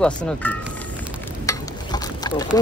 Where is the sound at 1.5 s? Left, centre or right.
Centre.